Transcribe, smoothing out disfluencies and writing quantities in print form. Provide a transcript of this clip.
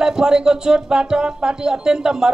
परेको चोटबाट पार्टी अत्यन्त।